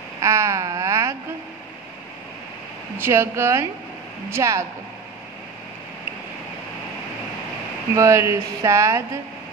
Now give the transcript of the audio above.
આગ, જગન જાગ, વરસાદ.